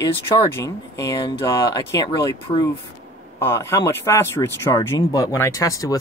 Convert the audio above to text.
Is charging, and I can't really prove how much faster it's charging, but when I tested with